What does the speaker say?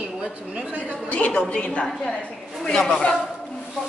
움직인다, 움직인다. 이거 한번 봐봐라.